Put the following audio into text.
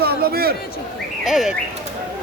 Abla buyur. Evet.